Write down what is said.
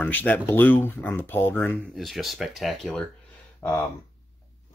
That blue on the pauldron is just spectacular.